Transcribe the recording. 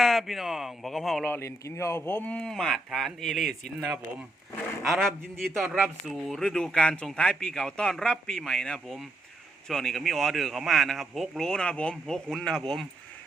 พี่น้องบอกกับเฮารอเล่นกินข้าวผมมาตรฐานเอเลสินนะครับผมเอาละครับยินดีต้อนรับสู่ฤดูกาลส่งท้ายปีเก่าต้อนรับปีใหม่นะครับผม ช่วงนี้ก็มีออเดอร์เข้ามานะครับ6โลนะครับผม6หุ่นนะครับผม